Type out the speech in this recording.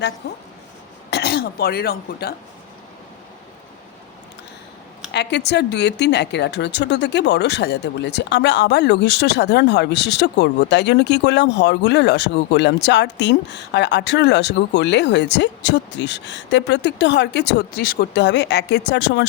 দেখো পরের অঙ্কটা, 1-এর 4, 2-এর 3, 1-এর 18, ছোটো থেকে বড় সাজাতে বলেছে। আমরা আবার লঘিষ্ঠ সাধারণ হর বিশিষ্ট করব, তাই জন্য কী করলাম, হরগুলো লসাগু করলাম। 4, 3 আর 18 লসাগু করলে হয়েছে 36। তাই প্রত্যেকটা হরকে 36 করতে হবে। 1-এর 4 সমান